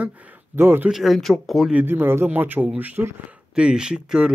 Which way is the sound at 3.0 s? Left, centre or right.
Right.